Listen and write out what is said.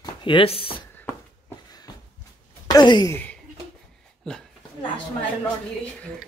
Yes. ल। लास्टमा आएर लड्ने रे।